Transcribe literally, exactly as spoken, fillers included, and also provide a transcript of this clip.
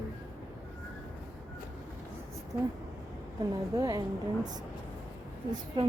This is the another entrance. This is from.